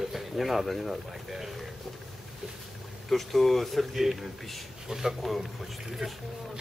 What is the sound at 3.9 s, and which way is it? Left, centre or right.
Speech, centre.